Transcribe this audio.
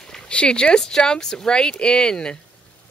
She just jumps right in.